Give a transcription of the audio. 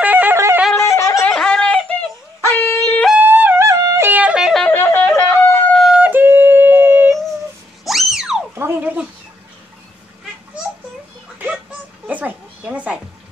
Come over here and do it again. This way. Get on this side.